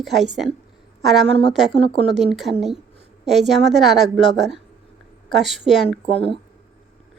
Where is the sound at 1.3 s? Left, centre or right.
Left.